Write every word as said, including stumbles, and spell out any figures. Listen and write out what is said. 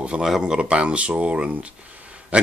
And I haven't got a bandsaw, and